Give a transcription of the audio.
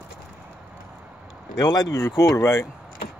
They don't like to be recorded, right?